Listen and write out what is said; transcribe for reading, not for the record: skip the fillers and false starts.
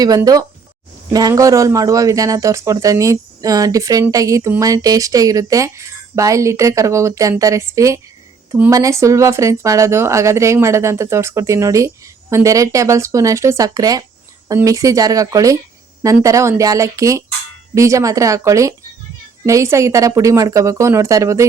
ಬಂದು mango roll ಮಾಡುವ ವಿಧಾನ ತೋರಿಸ್ಕೊಡ್ತೀನಿ. ಡಿಫ್ರೆಂಟಾಗಿ ತುಂಬಾ ಟೇಸ್ಟಿಯಾಗಿರುತ್ತೆ, ಬಾಯಲ್ಲಿ ಇಟ್ಟರೆ ಕರ್ಗೋಗುತ್ತೆ ಅಂತ ರೆಸಿಪಿ. ತುಂಬಾ ಸುಲಭ ಫ್ರೆಂಡ್ಸ್ ಮಾಡೋದು. ಹಾಗಾದರೆ ಹೇಗೆ ಮಾಡೋದು ಅಂತ ತೋರಿಸ್ಕೊಡ್ತೀನಿ ನೋಡಿ. ಒಂದೆರಡು ಟೇಬಲ್ ಸ್ಪೂನಷ್ಟು ಸಕ್ಕರೆ ಒಂದು ಮಿಕ್ಸಿ ಜಾರ್ಗೆ ಹಾಕ್ಕೊಳ್ಳಿ. ನಂತರ ಒಂದು ಏಲಕ್ಕಿ ಬೀಜ ಮಾತ್ರ ಹಾಕ್ಕೊಳ್ಳಿ. ನೈಸಾಗಿ ಈ ಥರ ಪುಡಿ ಮಾಡ್ಕೋಬೇಕು. ನೋಡ್ತಾ ಇರ್ಬೋದು.